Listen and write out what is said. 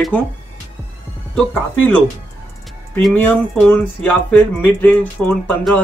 देखूं तो काफी लोग प्रीमियम फोन्स या फिर mid range phone 15,000।